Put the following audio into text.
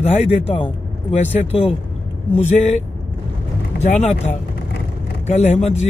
बधाई देता हूं। वैसे तो मुझे जाना था, कल हेमंत जी।